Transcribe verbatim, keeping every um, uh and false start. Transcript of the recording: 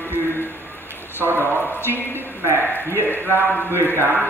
Thư. Sau đó chính Đức Mẹ hiện ra mười tám.